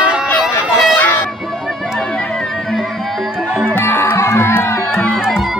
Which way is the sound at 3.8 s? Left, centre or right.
Left.